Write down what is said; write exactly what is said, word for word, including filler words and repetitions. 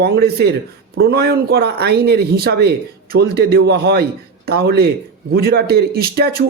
কংগ্রেসের প্রণয়ন করা আইনের হিসাবে চলতে দেওয়া হয়, তাহলে গুজরাটের স্ট্যাচু।